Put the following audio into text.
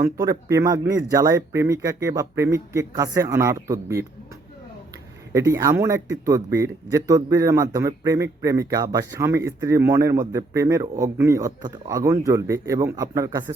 অন্তরে প্রেমাগ্নি জ্বালায় প্রেমিকাকে বা প্রেমিককে কাছে আনার তদবির। এটি এমন একটি তদবির যে তদবিরের মাধ্যমে প্রেমিক প্রেমিকা বা স্বামী স্ত্রীর মনের মধ্যে প্রেমের অগ্নি অর্থাৎ আগুন জ্বলবে এবং আপনার কাছে।